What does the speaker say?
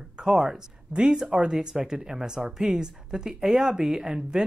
Cards. These are the expected MSRPs that the AIB and